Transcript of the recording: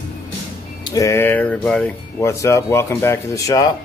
Hey everybody, what's up? Welcome back to the shop.